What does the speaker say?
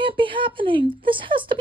Can't be happening. This has to be.